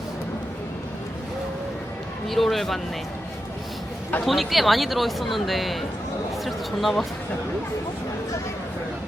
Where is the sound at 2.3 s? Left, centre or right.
Centre.